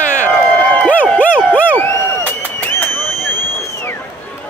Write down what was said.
Woo, woo, woo!